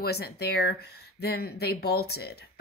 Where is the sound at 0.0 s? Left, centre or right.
Left.